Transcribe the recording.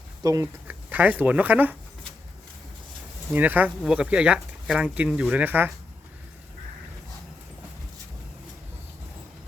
ตรงท้ายสวนเนาะค่ะเนาะ นี่นะคะวัวกับพี่อายะกำลังกินอยู่เลยนะคะ